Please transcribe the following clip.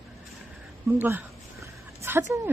뭔가 사진이.